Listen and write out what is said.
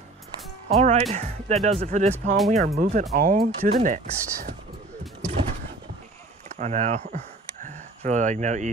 All right, that does it for this pond. We are moving on to the next. I know, it's really like no